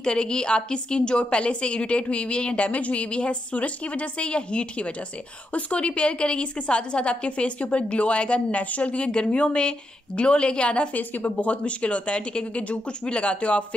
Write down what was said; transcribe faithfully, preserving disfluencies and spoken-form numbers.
करेगी। आपकी स्किन जो पहले से इरिटेट हुई हुई है या डैमेज हुई हुई है सूरज की वजह से या हीट की वजह से, उसको रिपेयर करेगी। इसके साथ ही साथ आपके फेस के ऊपर ग्लो आएगा नेचुरल, क्योंकि गर्मियों में ग्लो लेके आना फेस के ऊपर बहुत मुश्किल होता है, ठीक है, क्योंकि जो कुछ भी लगाते हो आप।